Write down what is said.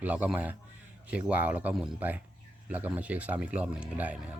เราก็มาเช็ควาล์วแล้วก็หมุนไป แล้วก็มาเช็คซ้ำอีกรอบหนึ่งก็ได้นะครับ